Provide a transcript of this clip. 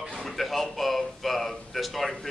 With the help of their starting pitcher.